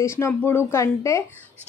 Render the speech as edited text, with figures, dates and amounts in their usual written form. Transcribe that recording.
చేసినప్పుడు కంటే.